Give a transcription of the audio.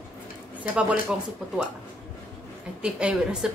Siapa boleh kongsi petua? Tip, resepi.